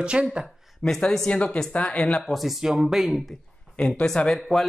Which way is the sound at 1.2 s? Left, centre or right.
Left.